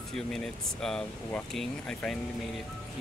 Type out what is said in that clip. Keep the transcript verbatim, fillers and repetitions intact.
Few minutes of walking, I finally made it.